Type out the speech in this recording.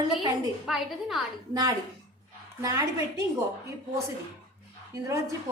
కండి. బయటది నాడి. నాడి నాడి పెట్టి ఇంకో ఈ పూసది ఇందులో నుంచి.